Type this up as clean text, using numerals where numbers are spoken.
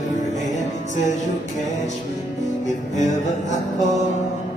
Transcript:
Your hand says you'll catch me if ever I fall.